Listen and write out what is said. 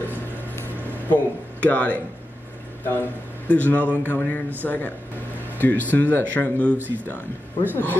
Boom. Got him. Done. There's another one coming here in a second. Dude, as soon as that shrimp moves, he's done. Where's that?